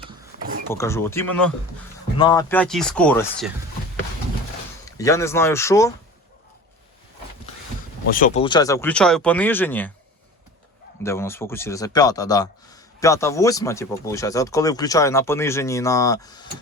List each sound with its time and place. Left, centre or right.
0.0 s a sound: centre
0.7 s speech: centre
4.9 s speech: centre
8.1 s speech: centre
11.0 s speech: centre